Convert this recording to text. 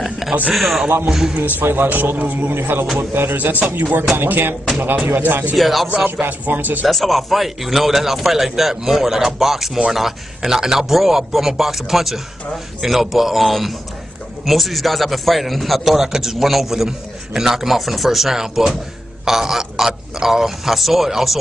I was seeing a lot more movement in this fight, a lot of shoulder movement, moving your head a little bit better. Is that something you worked on in camp? You know, now that you had time to Yeah, assess your past performances? That's how I fight, you know. That I fight like that more. Like I box more, and I brawl. I'm a boxer puncher, you know. But most of these guys I've been fighting, I thought I could just run over them and knock them out from the first round. But I saw it. I saw.